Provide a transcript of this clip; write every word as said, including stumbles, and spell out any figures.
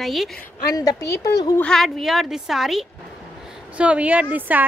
And the people who had wear this saree, so wear this saree.